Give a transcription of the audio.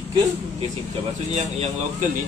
Casing pecah. Maksudnya yang lokal ni.